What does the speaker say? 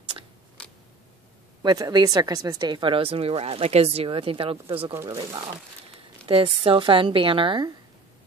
With at least our Christmas Day photos when we were at like a zoo. I think those will go really well. This So Fun banner.